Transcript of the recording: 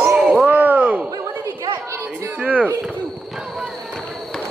Whoa! Wait, what did he get? 82.